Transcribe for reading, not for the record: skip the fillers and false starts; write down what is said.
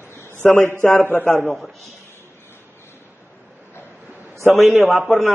સમય ચાર પ્રકારનો હોય છે. સમયને વાપરનાર.